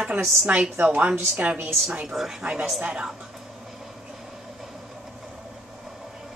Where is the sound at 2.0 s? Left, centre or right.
Centre; by 3.0 s right.